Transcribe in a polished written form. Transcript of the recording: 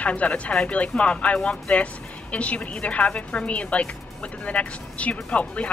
Times out of 10, I'd be like, Mom, I want this, and she would either have it for me like within the next, she would probably have